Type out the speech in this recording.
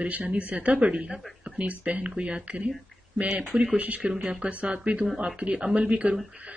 परेशानी ज़्यादा बढ़ी है, अपनी इस बहन को याद करें। मैं पूरी कोशिश करूँगी आपका साथ भी दूँ, आपके लिए अमल भी करूँ।